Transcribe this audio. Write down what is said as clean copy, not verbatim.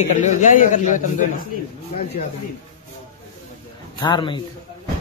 कर लियो या ये कर लियो तुम दोनों। थार में ही।